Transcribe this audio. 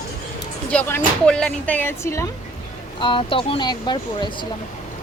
যখন আমি কল্যাণীতে গেছিলাম তখন একবার পরেছিলাম।